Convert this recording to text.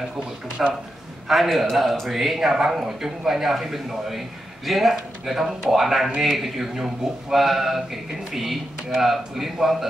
Khu vực trung tâm. Hai nữa là ở Huế, nhà văn nói chung và nhà phê bình nói riêng á, người ta không quá nặng nề cái chuyện nhuận bút và cái kinh phí liên quan tới.